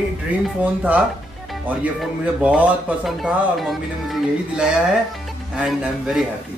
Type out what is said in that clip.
Dream phone था और ये फ़ोन मुझे बहुत पसंद था और मम्मी ने मुझे यही दिलाया है and I am very happy.